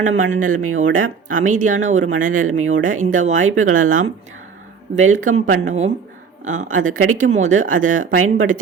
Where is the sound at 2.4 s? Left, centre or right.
Right.